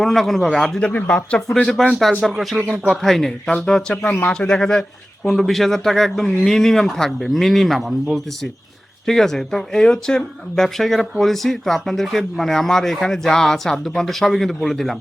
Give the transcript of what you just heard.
কোনো না কোনোভাবে। আর যদি আপনি বাচ্চা ফুটাইতে পারেন তাহলে তো আসলে কোনো কথাই নেই, তাহলে তো হচ্ছে আপনার মাসে দেখা যায় 15-20 হাজার টাকা একদম মিনিমাম থাকবে, মিনিমাম আমি বলতেছি, ঠিক আছে। তো এই হচ্ছে ব্যবসায়িক একটা পলিসি। তো আপনাদেরকে মানে আমার এখানে যা আছে আদ্যপান্ত সবই কিন্তু বলে দিলাম।